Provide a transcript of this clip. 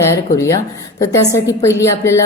तयार करूया. तर त्यासाठी पहिली आपल्याला